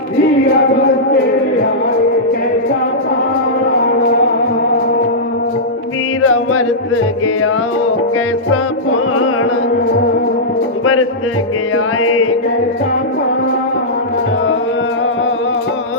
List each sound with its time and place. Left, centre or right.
6.2 s music: left
8.4 s music: left
12.0 s music: left